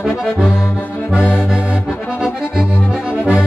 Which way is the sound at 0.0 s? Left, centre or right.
Centre.